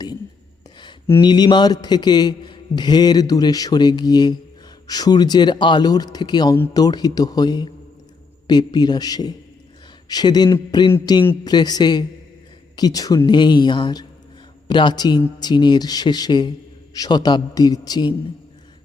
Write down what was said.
দিন নীলিমার থেকে ঢের দূরে সরে গিয়ে, সূর্যের আলোর থেকে অন্তর্হিত হয়ে পেপিরাসে সেদিন প্রিন্টিং প্রেসে কিছু নেই আর, প্রাচীন চীনের শেষে শতাব্দীর চীন।